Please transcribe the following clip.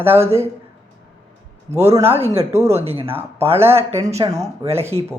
அதாவது ஒரு நாள் இங்கே டூர் வந்தீங்கன்னா பல டென்ஷனும் விலகி போகும்.